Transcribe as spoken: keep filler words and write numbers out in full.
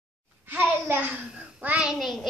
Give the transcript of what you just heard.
Hello, my name